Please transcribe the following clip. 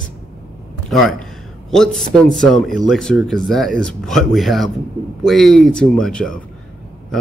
All right, let's spend some elixir because that is what we have way too much of.